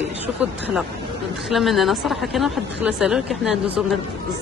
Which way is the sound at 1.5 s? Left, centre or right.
Centre.